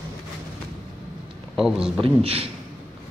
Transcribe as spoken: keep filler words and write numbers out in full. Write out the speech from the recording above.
Ovos brindes.